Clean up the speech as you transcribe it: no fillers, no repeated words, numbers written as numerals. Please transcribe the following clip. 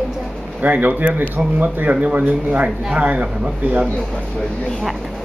Cái ảnh đầu tiên thì không mất tiền, nhưng mà những ảnh thứ hai là phải mất tiền. Dạ.